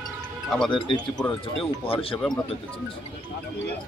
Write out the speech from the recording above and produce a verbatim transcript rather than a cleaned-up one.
আমাদের এই ত্রিপুরা রাজ্যকে উপহার হিসেবে আমরা পেতে চলেছি।